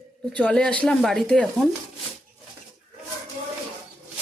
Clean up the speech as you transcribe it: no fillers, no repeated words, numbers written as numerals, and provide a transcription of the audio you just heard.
তো চলে আসলাম বাড়িতে এখন।